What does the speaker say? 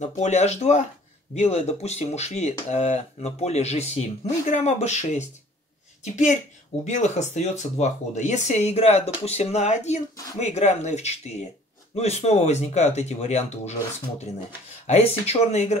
На поле h2, белые, допустим, ушли на поле g7. Мы играем АБ6. Теперь у белых остается два хода. Если играют, допустим, на a1, мы играем на f4. Ну и снова возникают эти варианты уже рассмотренные. А если черные